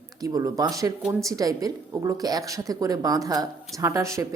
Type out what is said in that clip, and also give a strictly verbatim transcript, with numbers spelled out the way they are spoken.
কি বলবো, বাঁশের কঞ্চি টাইপের, ওগুলোকে একসাথে করে বাঁধা ঝাঁটার শেপে।